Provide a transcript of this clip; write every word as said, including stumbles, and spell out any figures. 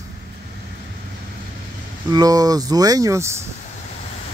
Los dueños.